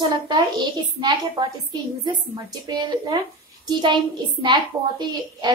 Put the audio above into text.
लगता है। एक स्नैक है बट इसके यूजेस मल्टीपल है। Tea time snack बहुत ही।